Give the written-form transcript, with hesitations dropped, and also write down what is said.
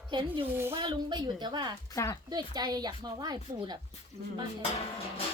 เห็นอยู่ว่าลุงไม่อยู่แต่ว่า จ้ะ ด้วยใจอยากมาไหว้ปู่น่ะป้าไทยบ้าน